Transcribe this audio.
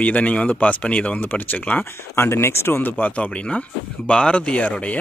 இதை நீங்கள் வந்து பாஸ் பண்ணி இதை வந்து படிச்சுக்கலாம். அண்ட் நெக்ஸ்ட் வந்து பார்த்தோம் அப்படின்னா பாரதியாருடைய